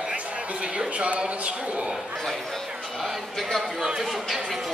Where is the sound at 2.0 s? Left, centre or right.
Centre.